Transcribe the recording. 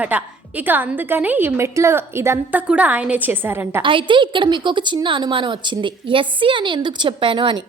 ఇక అందుకనే ఈ మెట్ల ఇదంతా కూడా ఆయనే చేశారంట. అయితే ఇక్కడ మీకు ఒక చిన్న అనుమానం వచ్చింది, ఎస్సీ అని ఎందుకు చెప్పాను అని.